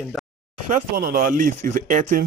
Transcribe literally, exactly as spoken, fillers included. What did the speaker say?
First one on our list is the earthen.